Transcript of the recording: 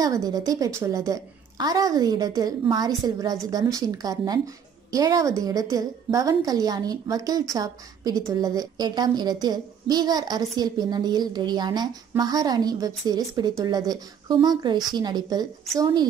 ஐந்தாவது இடத்தை பெற்றுள்ளது. ஆறாவது இடத்தில் மாரி செல்வராஜ் தனுஷின் கர்ணன், ஏழாவது இடத்தில் பவன் கல்யாணின் வக்கீல் சாப் பிடித்துள்ளது. எட்டாம் இடத்தில் பீகார் அரசியல் பின்னணியில் வெளியான மகாராணி வெப் சீரிஸ் பிடித்துள்ளது. ஹுமா குரேஷி நடிப்பில் சோனி.